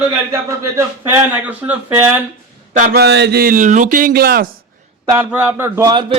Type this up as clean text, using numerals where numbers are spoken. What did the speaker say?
গাড়িতে আপনার পেয়ে যাবেন ফ্যান, আকর্ষণীয় ফ্যান, তারপরে এই যে লুকিং গ্লাস, তারপরে আপনার ডোয়ার।